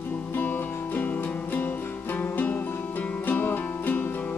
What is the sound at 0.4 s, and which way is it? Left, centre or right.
Music, left.